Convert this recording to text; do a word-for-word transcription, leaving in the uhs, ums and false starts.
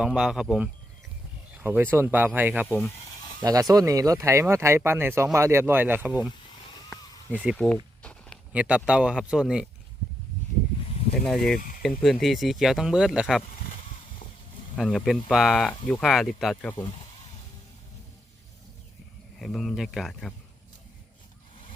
องบาวครับผม เขาไปโซนปลาไผ่ครับผม แล้วก็โซนนี้รถไถมาไถปั้นให้สองบาวเรียบร้อยแล้วครับผม นี่สิปลูก เห็ดตับเต่าครับโซนนี้ แต่น่าจะเป็นพื้นที่สีเขียวทั้งเบิดแหละครับ นั่นก็เป็นปลายูคาลิปตัสครับผม ให้เบิ่งบรรยากาศครับ